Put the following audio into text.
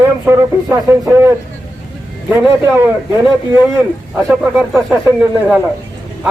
कायमस्वरूपी शासन सेवेत घेण्यात यावं, घेण्यात येईल अशा प्रकारचा शासन निर्णय झाला.